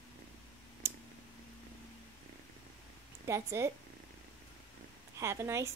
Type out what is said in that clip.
That's it. Have a nice